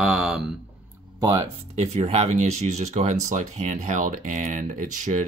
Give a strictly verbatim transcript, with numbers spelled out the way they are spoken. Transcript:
Um, but if you're having issues, just go ahead and select handheld and it should